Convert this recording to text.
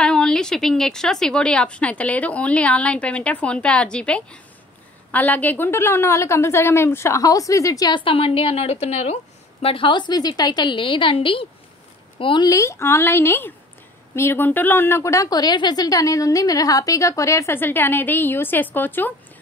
Only shipping extra, COD option అయితే లేదు. Only online పేమెంటే, PhonePe are GPay. అలాగే గుంటూరులో ఉన్న వాళ్ళు కంపల్సరీగా మేము హౌస్ విజిట్ చేస్తామండి అని అడుగుతున్నారు. But house visit అయితే లేదండి, ఓన్లీ ఆన్లైనే. మీరు గుంటూరులో ఉన్నా కూడా కొరియర్ ఫెసిలిటీ అనేది ఉంది. మీరు హ్యాపీగా కొరియర్ ఫెసిలిటీ అనేది యూస్ చేసుకోవచ్చు.